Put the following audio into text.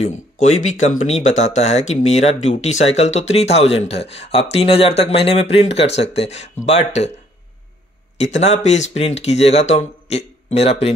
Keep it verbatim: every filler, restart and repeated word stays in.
कोई भी कंपनी बताता है कि मेरा ड्यूटी साइकिल तो थ्री थाउजेंड है, आप तीन हज़ार तक महीने में प्रिंट कर सकते हैं, बट इतना पेज प्रिंट कीजिएगा तो मेरा प्रिंट।